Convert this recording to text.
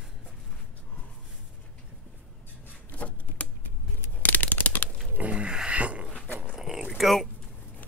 There we go.